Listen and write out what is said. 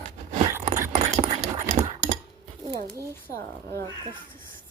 อย่างที่สองเราก็